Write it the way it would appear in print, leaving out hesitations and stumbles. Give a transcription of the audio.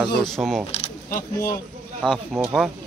Ҳазор сомон. 7 моҳ. 7 моҳа.